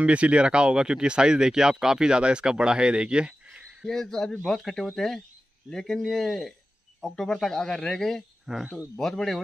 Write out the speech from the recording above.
भी इसीलिए रखा होगा क्योंकि साइज़ देखिए आप काफ़ी ज़्यादा इसका बड़ा है। देखिए ये तो अभी बहुत खट्टे होते हैं, लेकिन ये अक्टूबर तक अगर रह गए तो बहुत बड़े।